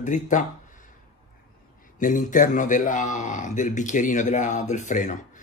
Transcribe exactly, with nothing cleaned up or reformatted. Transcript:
Dritta nell'interno della, del bicchierino della, del freno.